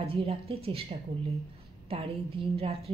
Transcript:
সাজিয়ে রাখতে চেষ্টা করলে। তার এই দিন রাত্রি।